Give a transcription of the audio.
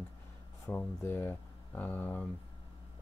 from the